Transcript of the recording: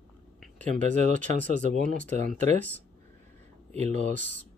Que en vez de dos chances de bonus te dan tres. Y los